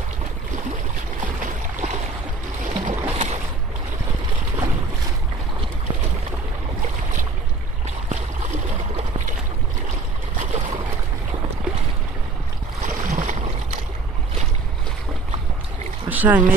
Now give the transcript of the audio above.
Așa.